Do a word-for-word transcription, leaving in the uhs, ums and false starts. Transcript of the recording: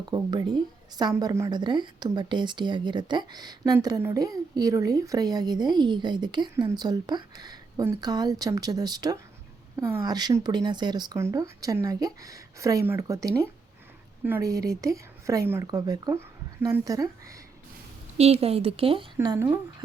ಹೋಗಬೇಡಿ, ಸಾಂಬಾರು ಮಾಡಿದ್ರೆ ತುಂಬ ಟೇಸ್ಟಿಯಾಗಿರುತ್ತೆ. ನಂತರ ನೋಡಿ, ಈರುಳ್ಳಿ ಫ್ರೈ ಆಗಿದೆ. ಈಗ ಇದಕ್ಕೆ ನಾನು ಸ್ವಲ್ಪ ಒಂದು ಕಾಲು ಚಮಚದಷ್ಟು ಅರ್ಶಿಣ ಪುಡಿನ ಸೇರಿಸ್ಕೊಂಡು ಚೆನ್ನಾಗಿ ಫ್ರೈ ಮಾಡ್ಕೋತೀನಿ. ನೋಡಿ, ಈ ರೀತಿ ಫ್ರೈ ಮಾಡ್ಕೋಬೇಕು. ನಂತರ ಈಗ ಇದಕ್ಕೆ ನಾನು.